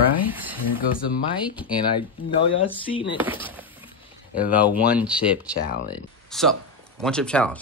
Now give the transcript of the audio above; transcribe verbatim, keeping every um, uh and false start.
Right, here goes the mic, and I know y'all seen it. The one chip challenge. So, one chip challenge.